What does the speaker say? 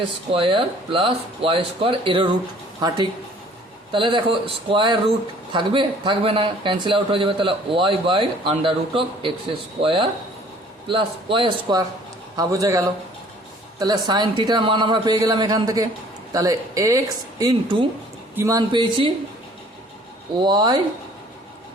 Square plus y square এর root. হ্যাঁ, ঠিক। তাহলে দেখো, স্কোয়ার রুট থাকবে? থাকবে না, ক্যান্সেল আউট হয়ে যাবে। তাহলে y by under root of x square plus y square. হ্যাঁ, বোঝা গেল। তাহলে সাইন থিটার মান আমরা পেয়ে গেলাম এখান থেকে। তাহলে এক্স ইন্টু কী মান পেয়েছি? ওয়াই।